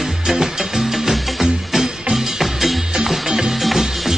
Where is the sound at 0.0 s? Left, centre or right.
Centre.